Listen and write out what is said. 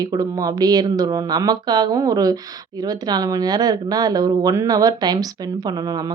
குடும்பம் அப்படியே இருந்துடுறோம். நமக்காகவும் ஒரு 24 மணி நேரம் இருக்குன்னா அதில் ஒரு 1 hour time spend பண்ணணும்.